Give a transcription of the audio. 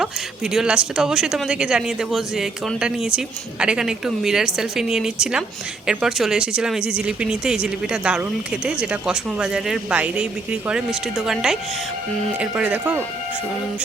Video লাস্টে তো অবশ্যই তোমাদেরকে জানিয়ে দেবো যে কোনটা নিয়েছি। আর এখানে একটু মিরর সেলফি নিয়ে নিচ্ছিলাম। এরপর চলে এসেছিলাম এই যে জিলিপি নিতে। এই জিলিপিটা দারুণ খেতে, যেটা কসমো বাজারের বাইরেই বিক্রি করে মিষ্টির দোকানটায়। এরপরে দেখো।